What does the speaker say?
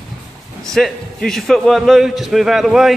Sit. Use your footwork, Lou. Just move out of the way.